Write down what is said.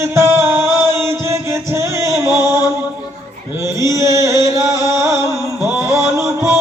তাই জেগেছে মন, পেরিয়ে এলাম বন।